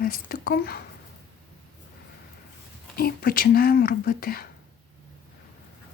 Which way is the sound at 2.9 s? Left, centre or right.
Left.